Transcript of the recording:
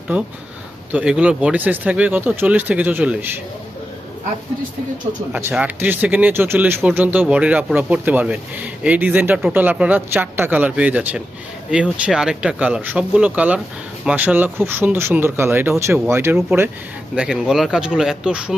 তো এগুলোর body size থাকবে কত? 40 থেকে 44? 38 থেকে 44। আচ্ছা, 38 থেকে নিয়ে 44 পর্যন্ত বডির আপুরা পড়তে পারবেন। এই ডিজাইনটা টোটাল আপনারা চারটা কালার পেয়ে যাচ্ছেন। এই হচ্ছে আরেকটা কালার। সবগুলো কালার মাশাআল্লাহ খুব সুন্দর সুন্দর কালার। এটা হচ্ছে হোয়াইটের উপরে, দেখেন গলার কাজগুলো এত সুন্দর।